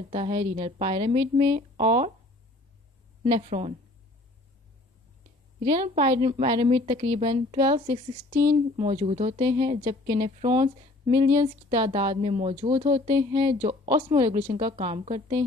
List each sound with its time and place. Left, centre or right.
0.1 s a woman's voice: right
3.3 s a woman's voice: right
5.7 s a woman's voice: right
8.7 s a woman's voice: right